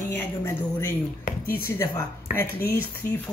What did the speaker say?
है जो मैं धो रही हूँ तीसरी दफ़ा, एटलीस्ट 3।